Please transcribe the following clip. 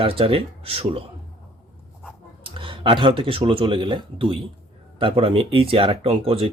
4 4 16, 18 থেকে 16 চলে গেলে 2। তারপর আমি এই যে আর একটা অঙ্ক যে